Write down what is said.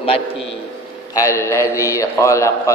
Mati. Allazi khalaqa.